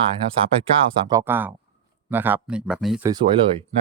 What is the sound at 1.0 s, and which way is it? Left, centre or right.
Speech, centre.